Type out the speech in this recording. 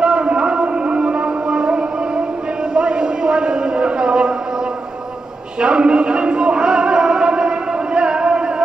مطهر منور في البيت والحرم، شمس ضحى.